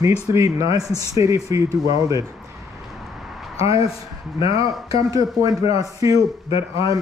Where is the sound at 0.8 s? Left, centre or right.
Left.